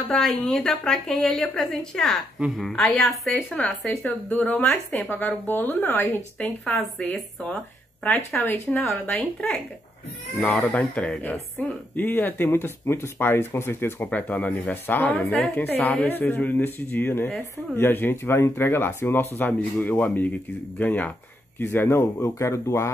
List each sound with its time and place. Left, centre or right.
0.1 s speech: centre
3.5 s speech: centre
9.1 s speech: centre; by 22.8 s left